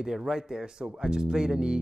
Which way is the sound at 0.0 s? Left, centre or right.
Right.